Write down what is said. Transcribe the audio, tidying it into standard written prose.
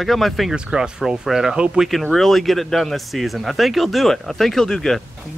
I got my fingers crossed for old Fred. I hope we can really get it done this season. I think he'll do it. I think he'll do good.